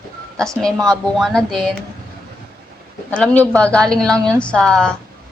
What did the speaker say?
Tapos may mga bunga na din. Alam nyo ba, galing lang yun sa